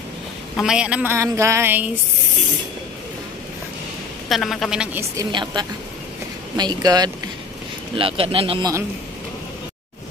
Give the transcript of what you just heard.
Mamaya naman, guys. Punta naman kami ng SM yata. My God. Lakad na naman.